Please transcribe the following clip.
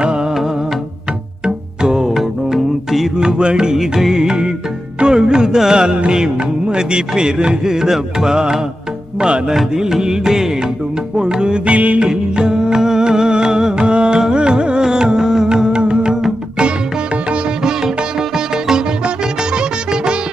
தோணும் திருவடிகள் தொழுதால் நிம்மதி பெருகுதப்பா. மனதில் வேண்டும் பொழுதில் எல்லாம்.